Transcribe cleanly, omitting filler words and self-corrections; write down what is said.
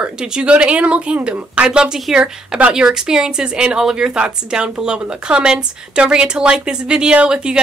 Did you go to Animal Kingdom? I'd love to hear about your experiences and all of your thoughts down below in the comments. Don't forget to like this video if you guys